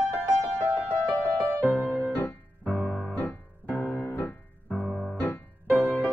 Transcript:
(no speech)